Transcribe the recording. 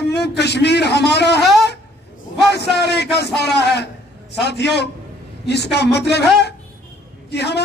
जम्मू कश्मीर हमारा है, वह सारे का सारा है। साथियों, इसका मतलब है कि हम।